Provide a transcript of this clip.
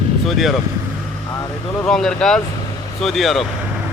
Saudi আরব। আর এটা হলো রঙের কাজ, সৌদি আরব।